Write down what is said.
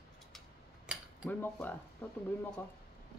물 먹고 와. 또 물 먹어.